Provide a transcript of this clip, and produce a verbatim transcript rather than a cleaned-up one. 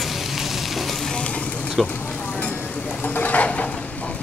Let's go.